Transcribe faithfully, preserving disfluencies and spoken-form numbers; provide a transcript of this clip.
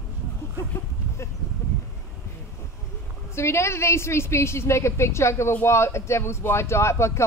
So we know that these three species make a big chunk of a wild, a devil's wild diet by